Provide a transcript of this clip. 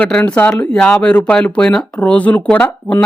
1-2 సార్లు 50 రూపాయలు పోయిన రోజులు కూడా ఉన్నాయి.